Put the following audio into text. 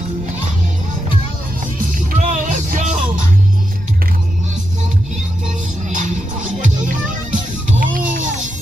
Bro, let's go.